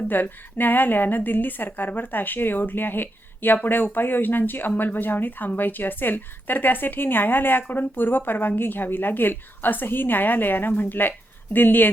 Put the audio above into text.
बद्दल न्यायालयानं दिल्ली सरकारवर ताशेरे ओढले आहे. यापुढे उपाययोजनांची अंमलबजावणी थांबवायची असेल तर त्यासाठी न्यायालयाकडून पूर्वपरवानगी घ्यावी लागेल, असंही न्यायालयानं म्हटलंय. दिल्ली.